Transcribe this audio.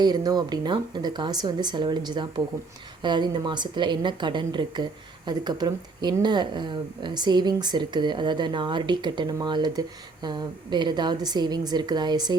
இருந்தோம் அப்படின்னா அந்த காசு வந்து செலவழிஞ்சு தான் போகும். அதாவது இந்த மாதத்துல என்ன கடன் இருக்குது, அதுக்கப்புறம் என்ன சேவிங்ஸ் இருக்குது, அதாவது நான் ஆர்டி கட்டணுமா அல்லது வேறு ஏதாவது சேவிங்ஸ் இருக்குதா, எஸ்ஐ.